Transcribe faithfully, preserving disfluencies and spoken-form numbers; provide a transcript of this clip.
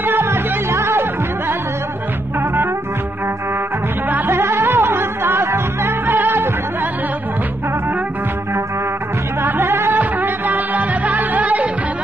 ማሽላው።